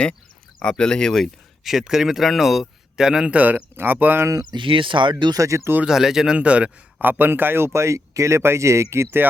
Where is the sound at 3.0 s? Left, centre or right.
Centre.